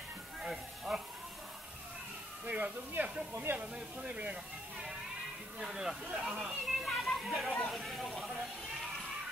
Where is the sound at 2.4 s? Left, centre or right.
Right.